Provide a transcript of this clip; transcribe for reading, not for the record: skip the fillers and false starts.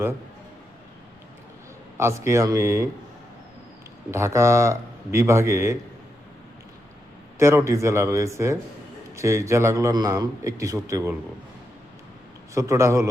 আজকে আমি ঢাকা বিভাগে 13টি জেলা রয়েছে, সেই জেলাগুলোর নাম একটি সূত্রে বলবো। সূত্রটা হলো।